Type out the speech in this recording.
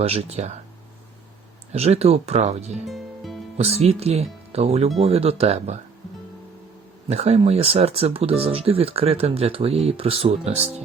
Життя, жити у правді, у світлі та у любові до Тебе. Нехай моє серце буде завжди відкритим для Твоєї присутності.